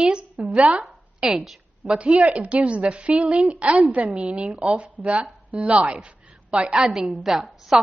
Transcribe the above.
Is the age. But here it gives the feeling and the meaning of the life by adding the.